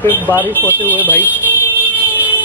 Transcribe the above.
बारिश होते हुए भाई।